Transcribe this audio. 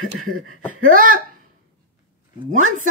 One.